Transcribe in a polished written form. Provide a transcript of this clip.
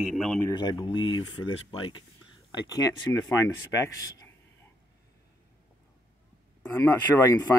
Millimeters, I believe, for this bike. I can't seem to find the specs. I'm not sure if I can find.